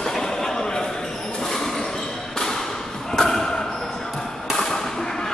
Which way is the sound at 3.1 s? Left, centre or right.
Centre.